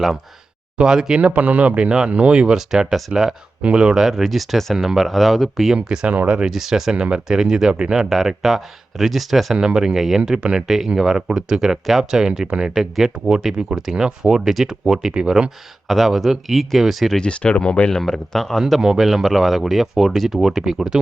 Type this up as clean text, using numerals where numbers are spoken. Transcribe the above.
So அதுக்கு என்ன பண்ணணும் அப்படின்னா, நோ your ஸ்டேட்டஸில் உங்களோட ரெஜிஸ்ட்ரேஷன் நம்பர், அதாவது பிஎம் கிசானோட ரெஜிஸ்ட்ரேஷன் நம்பர் தெரிஞ்சுது அப்படின்னா டைரெக்டாக ரெஜிஸ்ட்ரேஷன் நம்பர் இங்கே என்ட்ரி பண்ணிவிட்டு, இங்கே வர கொடுத்துக்கிற கேப்சா என்ட்ரி பண்ணிவிட்டு கெட் ஓடிபி கொடுத்தீங்கன்னா 4 டிஜிட் ஓடிபி வரும். அதாவது eKYC registered mobile நம்பருக்கு தான் அந்த மொபைல் நம்பரில் வரக்கூடிய 4 டிஜிட் ஓடிபி கொடுத்து.